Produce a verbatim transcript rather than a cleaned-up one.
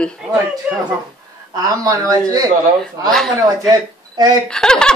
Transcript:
Aman wajib. Aman wajib. Eh.